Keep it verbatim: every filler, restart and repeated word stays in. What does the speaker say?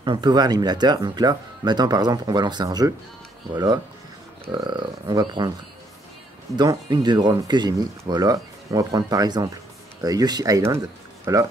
On peut voir l'émulateur. Donc là, maintenant par exemple, on va lancer un jeu. Voilà. Euh, on va prendre dans une des ROM que j'ai mis. Voilà. On va prendre par exemple euh, Yoshi Island. Voilà.